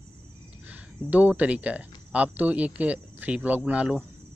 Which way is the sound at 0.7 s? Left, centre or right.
Right.